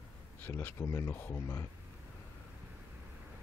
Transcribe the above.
Σε λασπωμένο χώμα.